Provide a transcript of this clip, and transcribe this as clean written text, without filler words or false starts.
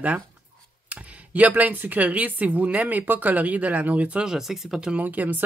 Il y a plein de sucreries. Si vous n'aimez pas colorier de la nourriture, je sais que c'est pas tout le monde qui aime ça.